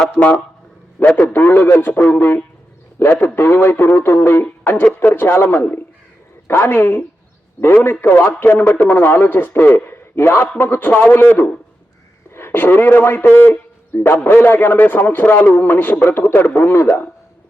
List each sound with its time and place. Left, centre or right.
0.2 s a man's voice: left